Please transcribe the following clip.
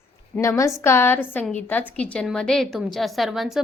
नमस्कार, संगीताच किचनमध्ये तुमच्या सर्वांचं.